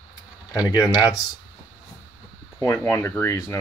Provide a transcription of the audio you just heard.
And again, that's 0.1 degrees, no